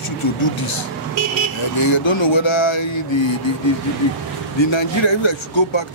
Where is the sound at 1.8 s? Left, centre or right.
Left.